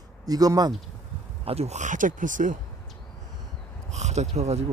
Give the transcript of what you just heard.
이것만 아주 활짝 폈어요. 활짝 펴가지고.